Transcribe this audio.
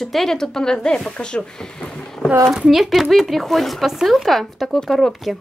Бижутерия тут понравилась. Да, я покажу. Мне впервые приходит посылка в такой коробке.